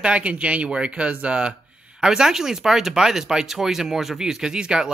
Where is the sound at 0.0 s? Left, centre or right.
Centre.